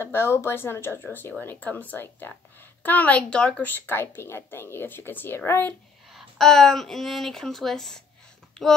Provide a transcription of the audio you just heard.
The bow, but it's not a Jojorosi one. It comes like that. Kind of like darker sky pink, I think, if you can see it right. And then it comes with, well,